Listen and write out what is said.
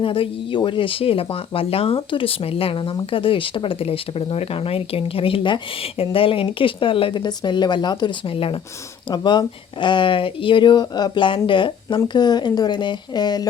അത് ഈ ഒരു രക്ഷയില്ല, വല്ലാത്തൊരു സ്മെല്ലാണ്. നമുക്കത് ഇഷ്ടപ്പെടത്തില്ല. ഇഷ്ടപ്പെടുന്നവർ കാണുമായിരിക്കും, എനിക്കറിയില്ല. എന്തായാലും എനിക്കിഷ്ടമല്ല ഇതിന്റെ സ്മെല്ല്, വല്ലാത്തൊരു സ്മെല്ലാണ്. അപ്പം ഈ ഒരു പ്ലാന്റ് നമുക്ക് എന്താ പറയുന്നത്,